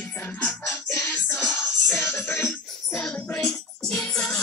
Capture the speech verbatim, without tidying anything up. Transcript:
Celebrate, celebrate. It's a